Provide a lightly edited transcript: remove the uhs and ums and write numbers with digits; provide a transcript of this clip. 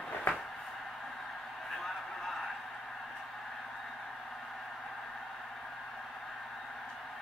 And they line up in a line.